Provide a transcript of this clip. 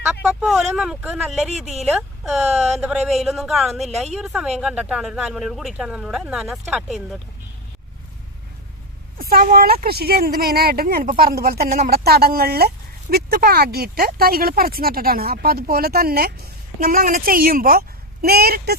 അപ്പൊ പോലും നമുക്ക് നല്ല രീതിയിൽ എന്താ പറയുക, വെയിലൊന്നും കാണുന്നില്ല. ഈ ഒരു സമയം കണ്ടിട്ടാണ് ഒരു 4 മണിയോട് കൂടിയിട്ടാണ് നമ്മളിവിടെ നന സ്റ്റാർട്ട് ചെയ്യുന്നത് കേട്ടോ. സവാള കൃഷി ചെയ്യുന്നത് മെയിനായിട്ടും ഞാനിപ്പോൾ പറഞ്ഞതുപോലെ തന്നെ നമ്മുടെ തടങ്ങളിൽ വിത്ത് പാകിയിട്ട് തൈകൾ പറിച്ചു നട്ടിട്ടാണ്. അപ്പൊ അതുപോലെ തന്നെ നമ്മളങ്ങനെ ചെയ്യുമ്പോൾ നേരിട്ട്